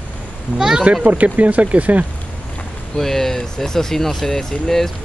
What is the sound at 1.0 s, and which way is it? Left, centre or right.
Speech, right.